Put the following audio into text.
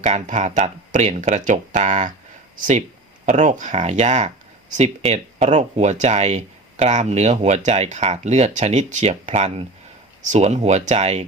การผ่าตัดเปลี่ยนกระจกตา 10. โรคหายาก 11. โรคหัวใจ กล้ามเนื้อหัวใจขาดเลือดชนิดเฉียบพลัน สวนหัวใจ